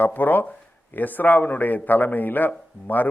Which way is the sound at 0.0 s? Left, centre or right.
Left.